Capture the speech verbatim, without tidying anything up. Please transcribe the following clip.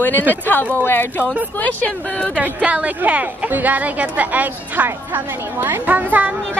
In the Tupperware. Don't squish them, boo. They're delicate. We gotta get the egg tarts. How many? One? 감사합니다.